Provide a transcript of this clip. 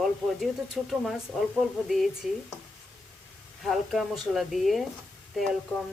অল্প, যেহেতু ছোটো মাছ অল্প অল্প দিয়েছি, হালকা মশলা দিয়ে তেল কম।